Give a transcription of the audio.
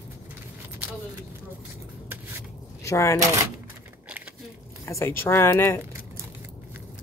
I literally just broke. Trying that. I say trying that.